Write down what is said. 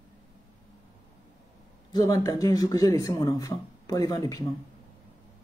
Vous avez entendu un jour que j'ai laissé mon enfant pour aller vendre des piments.